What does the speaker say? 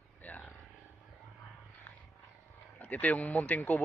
Ayan. At ito yung munting kubo.